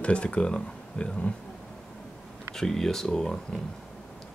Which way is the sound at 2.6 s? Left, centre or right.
Centre.